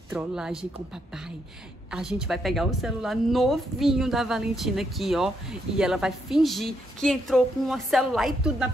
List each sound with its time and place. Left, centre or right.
0.1 s a woman's voice: centre
1.9 s a woman's voice: centre